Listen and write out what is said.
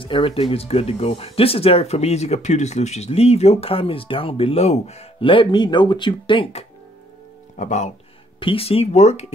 Everything is good to go. This is Eric from Easy Computer Solutions. Leave your comments down below. Let me know what you think about PCWorx